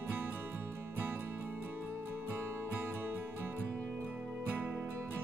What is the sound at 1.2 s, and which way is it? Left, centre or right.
Music, right.